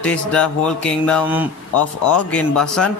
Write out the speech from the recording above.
Is the whole kingdom of Og in Bashan.